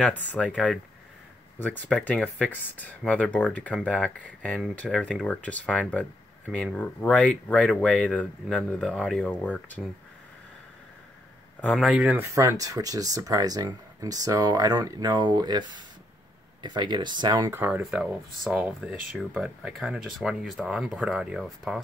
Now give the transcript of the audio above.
Nuts. Like, I was expecting a fixed motherboard to come back and everything to work just fine, but I mean, right away, none of the audio worked, and I'm not even in the front, which is surprising. And so I don't know if I get a sound card, if that will solve the issue, but I kind of just want to use the onboard audio if possible.